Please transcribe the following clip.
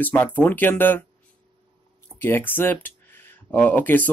Smartphone के अंदर। Okay, accept. Okay,